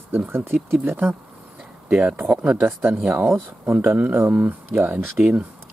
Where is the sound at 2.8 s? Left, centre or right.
Right.